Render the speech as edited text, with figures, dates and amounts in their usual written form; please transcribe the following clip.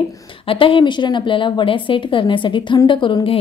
आता हे मिश्रण आपल्याला वड्या सेट करण्यासाठी थंड करून घ्यायचं.